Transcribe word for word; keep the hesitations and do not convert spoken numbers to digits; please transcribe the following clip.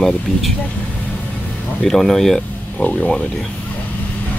By the beach. We don't know yet what we want to do.